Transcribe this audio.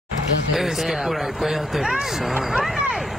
Es que por ahí puede aterrizar.